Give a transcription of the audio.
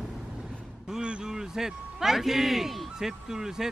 둘, 둘, 셋, 파이팅! 셋, 둘, 셋.